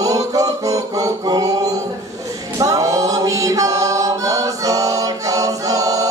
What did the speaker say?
Ku, ku, ku, ku. Bo mi mama zakazała.